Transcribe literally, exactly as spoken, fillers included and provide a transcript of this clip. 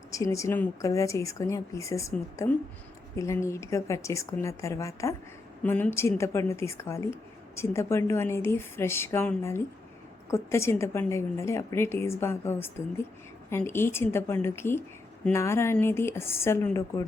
చిన్న చిన్న ముక్కలుగా చేసుకొని ఆ పీసెస్ మొత్తం ఇలా నీట్గా కట్ చేసుకున్న తర్వాత మనం చింతపండు తీసుకోవాలి. చింతపండు అనేది ఫ్రెష్గా ఉండాలి, కొత్త చింతపండు అయి ఉండాలి, అప్పుడే టేస్ట్ బాగా వస్తుంది. అండ్ ఈ చింతపండుకి నార అనేది అస్సలు ఉండకూడదు.